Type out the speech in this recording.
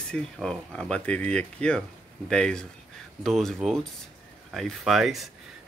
Ó, a bateria aqui, ó, 10, 12 volts. Aí faz.